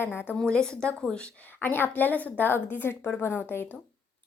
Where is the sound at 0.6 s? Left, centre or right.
Centre.